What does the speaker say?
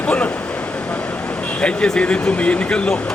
కొన్నారు. దయచేసి ఏదైతుందో ఎన్నికల్లో.